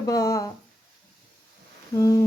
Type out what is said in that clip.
Ba.